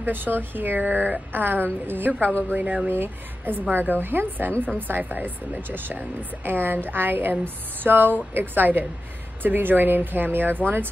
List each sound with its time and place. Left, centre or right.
0.0 s a woman's voice: right
2.9 s a woman's voice: right